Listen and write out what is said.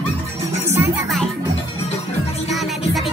Shantabai.